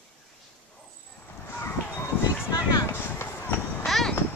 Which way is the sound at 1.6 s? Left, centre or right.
Left.